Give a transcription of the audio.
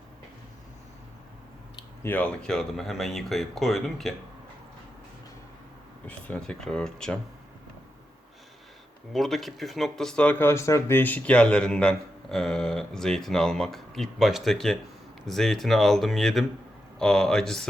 Yağlı kağıdımı hemen yıkayıp koydum ki üstüne tekrar örteceğim. Buradaki püf noktası da arkadaşlar değişik yerlerinden zeytin almak. İlk baştaki zeytini aldım, yedim. Acısı.